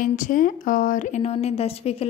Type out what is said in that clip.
है और इन्होंने 10वीं।